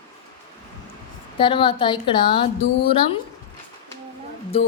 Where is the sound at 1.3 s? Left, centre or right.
Centre.